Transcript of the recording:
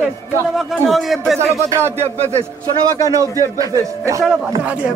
Sonaba bacano 10 veces. Échalo para atrás 10 veces. Sonaba bacano 10 veces. Échalo para atrás 10.